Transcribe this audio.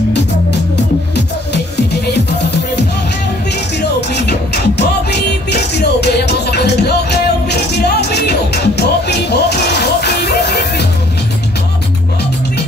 Ella pasa por el bloque, un piripiropi, oh piripiropi. Ella pasa por el bloque, un piripiropi, oh pi, oh pi, oh pi, piripiropi.